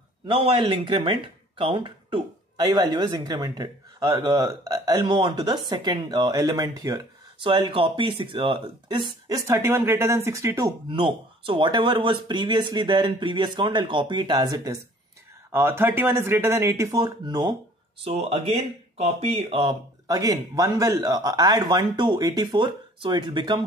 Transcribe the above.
Now I'll increment count 2. I value is incremented. I'll move on to the second element here. So I'll copy 6. Is 31 greater than 62? No. So whatever was previously there in previous count, I'll copy it as it is. 31 is greater than 84? No. So again copy, again one will add 1 to 84. So it will become